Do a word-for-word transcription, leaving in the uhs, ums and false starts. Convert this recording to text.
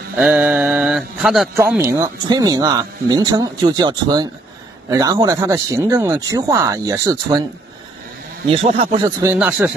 呃，它的庄名、村名啊，名称就叫村，然后呢，它的行政区划也是村。你说它不是村，那是什？